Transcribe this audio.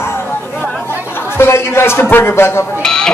So that you guys can bring it back up again.